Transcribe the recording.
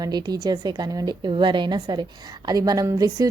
టీచర్సే కానివ్వండి, ఎవరైనా సరే అది మనం రిసీవ్.